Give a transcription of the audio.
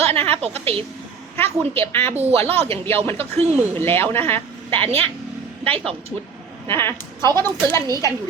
อะนะคะ ปกติถ้าคุณเก็บอาบูอะลอกอย่างเดียวมันก็ครึ่งหมื่นแล้วนะคะ แต่อันเนี้ย ได้2ชุดนะคะเขาก็ต้องซื้ออันนี้กันอยู่